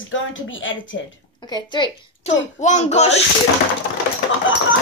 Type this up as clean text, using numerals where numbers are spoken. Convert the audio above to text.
It's going to be edited. Okay, 3, 2, 1, go.